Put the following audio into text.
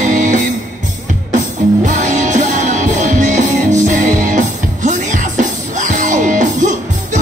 Why you trying to put me in shame? Honey, I said slow.